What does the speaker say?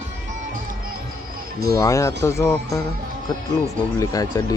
જો અહીંયા તો જો ખરા કેટલું પબ્લિક આ ચડી.